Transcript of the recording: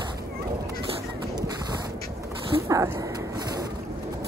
Yeah.